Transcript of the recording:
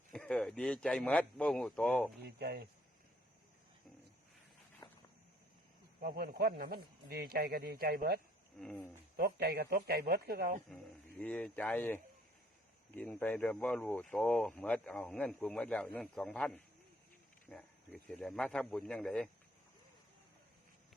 ดีใจหมดบ่ฮู้โต ดีใจ ว่าเพื่อนคนน่ะมันดีใจก็ดีใจเบิด ตกใจก็ตกใจเบิดคือเขา ดีใจ กินไปเดิมบ่รู้โตหมดเอาเงินกูหมดแล้วเงิน2,000เนี่ยคือสิได้มาทำบุญจังได